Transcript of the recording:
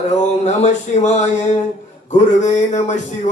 ஓம் நம சிவாய, குருவே நம சிவாய.